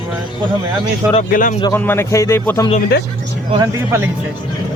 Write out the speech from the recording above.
প্রথমে আমি সৌরভ গেলাম যখন মানে খেয়ে দেই প্রথম জমিতে, ওখান থেকে পালিয়ে গেছে।